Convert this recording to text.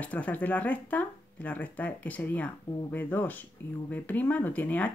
Las trazas de la recta que sería V2 y V', no tiene h.